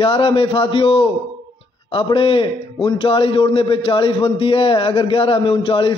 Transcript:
11 में साथियों अपने 39 जोड़ने पे 40 बनती है, अगर 11 में 39।